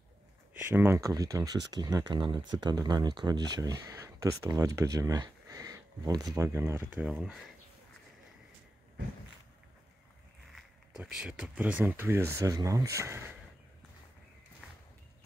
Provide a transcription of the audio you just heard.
Siemanko, witam wszystkich na kanale Cytadela Niko. Dzisiaj testować będziemy Volkswagen Arteon. Tak się to prezentuje z zewnątrz.